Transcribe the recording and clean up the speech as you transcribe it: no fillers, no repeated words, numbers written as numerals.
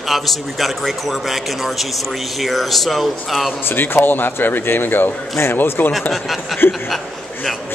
Obviously, we've got a great quarterback in RG3 here. So do you call him after every game and go, man, what was going on? No.